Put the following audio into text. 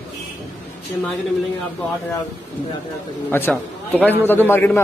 ये मार्केट में मिलेंगे आपको 8,000 8,500 तक मिलेगा। अच्छा, तो गाइस मैं बता दूं मार्केट में।